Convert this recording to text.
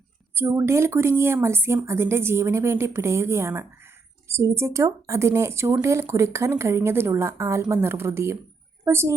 ചൂണ്ടയിൽ കുരുങ്ങിയ മത്സ്യം അതിന്റെ ജീവന് വേണ്ടി പിടയുകയാണ്. ഷീജയ്ക്കോ അതിനെ ചൂണ്ടയിൽ കുരുക്കാൻ കഴിഞ്ഞതിലുള്ള ആത്മനിർവൃതിയും. പക്ഷേ.